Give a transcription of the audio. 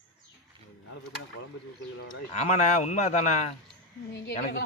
ஆமாண்ணா, உண்மை தானே. எனக்கு.